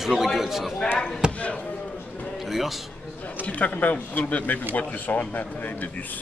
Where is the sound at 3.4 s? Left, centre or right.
Left.